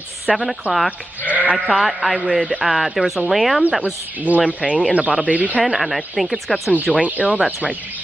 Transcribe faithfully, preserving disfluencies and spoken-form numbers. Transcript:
Seven o'clock. I thought I would, uh, there was a lamb that was limping in the bottle baby pen, and I think it's got some joint ill. That's my